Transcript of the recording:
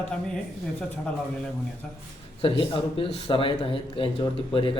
आता आम्ही याचा छडा लावलेला आहे गुन्ह्याचा. सर, हे आरोपी सराईत आहेत का? यांच्यावरती पर्यटक?